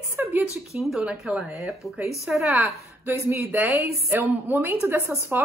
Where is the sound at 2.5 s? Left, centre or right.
Right.